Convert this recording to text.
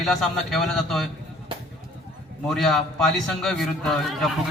पहिला सामना खेळवला जातोय मोर्या पाली संघ विरुद्ध जम्बू.